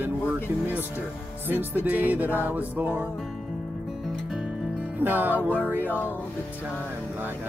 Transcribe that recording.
Been working, mister, since the day that I was born. Now I worry all the time like